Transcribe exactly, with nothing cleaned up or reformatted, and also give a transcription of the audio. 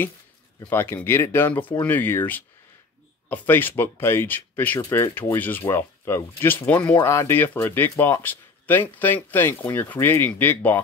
If I can get it done before New Year's, a Facebook page, Fisher Ferret Toys as well. So just one more idea for a dig box. Think, think, think when you're creating dig boxes.